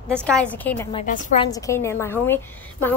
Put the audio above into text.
This guy is a caveman. My best friend's a caveman. My homie.